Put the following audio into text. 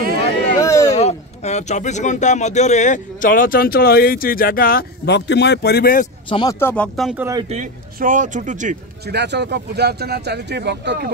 24 ଘଣ୍ଟା ମଧ୍ୟରେ ଚଳଚଞ୍ଚଳ ହେଇଯାଇଛି ଜାଗା, ଭକ୍ତିମୟ ପରିବେଶ, ସମସ୍ତ ଭକ୍ତଙ୍କର ଏଠି ଶୋ ଛୁଟୁଛି। ସିଧାସଳଖ ପୂଜା ଅର୍ଚ୍ଚନା ଚାଲିଛି। ଭକ୍ତ।